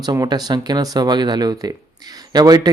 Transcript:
मोठ्या संख्येनं सहभागी झाले होते. या बैठकीत.